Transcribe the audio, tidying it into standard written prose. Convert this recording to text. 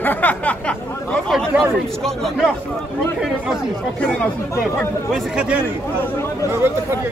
That's like Gary. Scotland. Yeah. Okay, then Aziz. Okay, then Aziz. Where's the Qadiani? Where's the Qadiani?